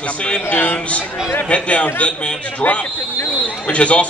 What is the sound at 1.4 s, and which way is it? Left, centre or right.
Speech, left.